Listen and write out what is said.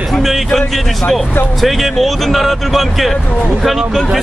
분명히 견지해 주시고 세계 모든 나라들과 함께 북한 인권.